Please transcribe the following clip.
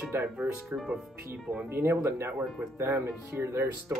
A diverse group of people, and being able to network with them and hear their stories.